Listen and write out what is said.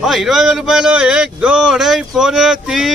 20,000 రూపాయలు. 1 2 2.5 2.75 3.